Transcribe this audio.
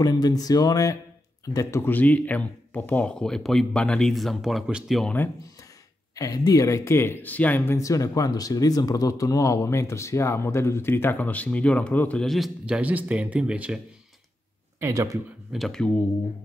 L'invenzione, detto così, è un po' poco e poi banalizza un po' la questione. È dire che si ha invenzione quando si realizza un prodotto nuovo, mentre si ha modello di utilità quando si migliora un prodotto già esistente, invece è già più.